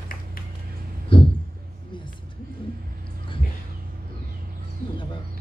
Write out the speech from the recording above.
Mèsi tout moun.